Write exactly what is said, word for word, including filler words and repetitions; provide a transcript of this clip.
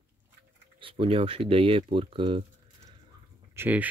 Spuneau și de iepuri că ce.